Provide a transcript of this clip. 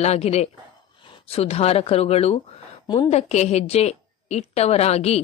ಸುಧಾರಕರುಗಳು ಮುಂದಕ್ಕೆ ಹೆಜ್ಜೆ ಇಟ್ಟವರಾಗಿ.